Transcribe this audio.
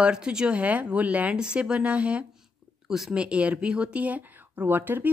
अर्थ जो है वो लैंड से बना है, उसमें एयर भी होती है और वाटर भी।